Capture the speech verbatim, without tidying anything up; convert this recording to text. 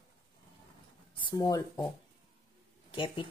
Small O, capital.